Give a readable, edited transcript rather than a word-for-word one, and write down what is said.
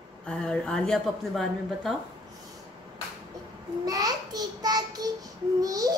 और आलिया, आप अपने बारे में बताओ। मैं तीता की नी।